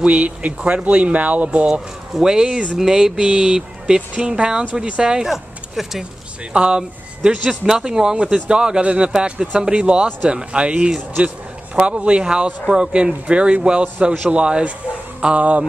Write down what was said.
Sweet, incredibly malleable, weighs maybe 15 pounds, would you say? Yeah, 15. There's just nothing wrong with this dog other than the fact that somebody lost him. He's just probably housebroken, very well socialized.